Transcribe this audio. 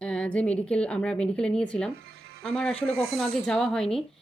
যে মেডিকেল আমরা মেডিকেলে নিয়েছিলাম, আমার আসলে কখনো আগে যাওয়া হয়নি।